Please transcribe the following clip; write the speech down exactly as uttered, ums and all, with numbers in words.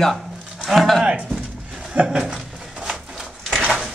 All right.